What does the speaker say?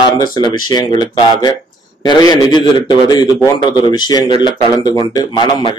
சில விஷயங்களுக்காக நிறைய நிதி திரட்டுவது இது போன்றதொரு விஷயங்கள்ல கலந்து கொண்டு மனம்.